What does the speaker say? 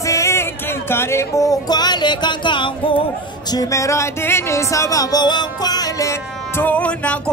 Karibu Kwale kakangu, Chimeradini sababu wa Kwale tuna.